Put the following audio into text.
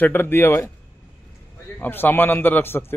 Shutter दिया हुआ है, आप सामान अंदर रख सकते।